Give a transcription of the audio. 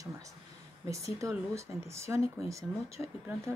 Más. Besito, luz, bendiciones, cuídense mucho y pronto.